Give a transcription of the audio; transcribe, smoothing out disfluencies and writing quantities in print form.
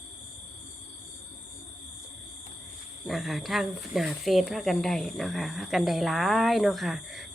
นะคะ ทางหน้าเฟซพากันได้นะคะ พากันได้หลายเนาะค่ะ